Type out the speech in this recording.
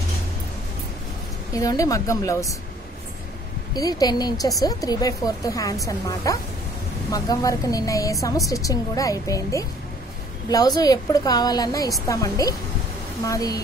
ఇదండి మగ్గం బ్లౌజ్. ఇది 10 inches 3/4 hands అన్నమాట. మగ్గం వర్క్ నిన్న వేసాము, స్టిచ్చింగ్ కూడా అయిపోయింది. బ్లౌజు ఎప్పుడు కావాలన్నా ఇస్తామండి. మాది.